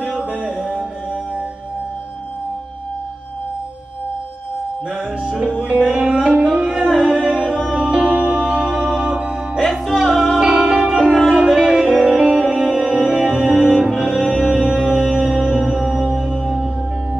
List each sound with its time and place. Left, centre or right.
0.2 s music: right
5.4 s music: right
9.7 s music: centre
11.1 s music: centre
11.3 s music: centre
13.2 s music: centre